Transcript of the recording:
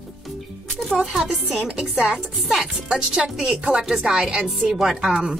They both have the same exact scent. Let's check the collector's guide and see what